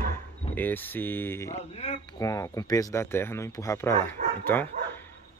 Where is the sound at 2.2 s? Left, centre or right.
Centre.